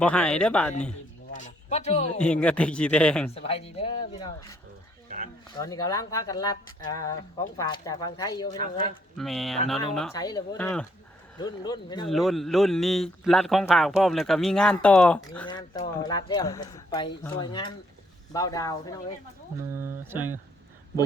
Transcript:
บ่ให้ได้อบาดนี่ ปัดโธ่ เองก็เต็กสีแดง สบายดีเด้อพี่น้อง ตอนนี้กำลังพากันลัดของฝากจากฝั่งไทยอยู่พี่น้องเอ้ย แม่นเนาะลุงเนาะ ใช้เลยบ่ เออ รุ่นรุ่นพี่น้อง รุ่นรุ่นนี้รัดของผากพร้อมแล้วก็มีงานต่อ มีงานต่อรัดแล้วก็สิไปช่วยงานเบาดาวพี่น้องเอ้ย เออใช่